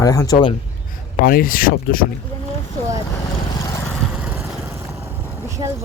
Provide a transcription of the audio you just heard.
আর এখন চলেন পানির শব্দ শুনি। বিশাল।